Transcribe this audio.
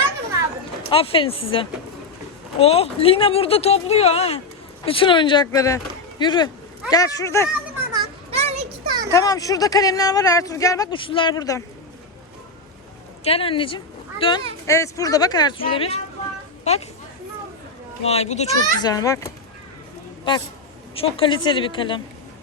Aferin size. Oh, Lina burada topluyor ha. Bütün oyuncakları. Yürü. Gel şurada. Aldım ama ben iki tane. Tamam, şurada kalemler var Ertuğrul. Gel bak, uçlular burada. Gel anneciğim. Dön. Evet, burada bak Ertuğrul Emir. Bak. Vay, bu da çok güzel bak. Bak. Çok kaliteli bir kalem.